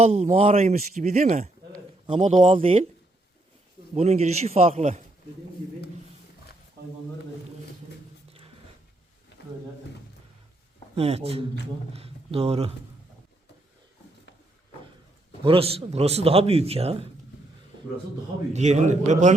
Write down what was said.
Mağaraymış gibi değil mi? Evet. Ama doğal değil. Bunun girişi farklı. Dediğim gibi hayvanları beslemek için böyle Evet. oyulmuş. Doğru. Burası daha büyük ya. Burası daha büyük. Diğerinde. Ve buranın